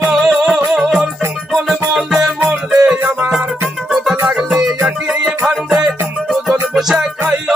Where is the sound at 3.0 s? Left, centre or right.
Right.